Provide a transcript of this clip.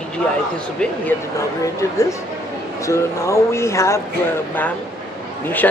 जी आए थे सुबह, he had inaugurated this. So now we have ma'am Nisha.